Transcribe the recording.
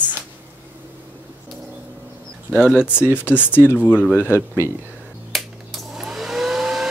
Now let's see if the steel wool will help me.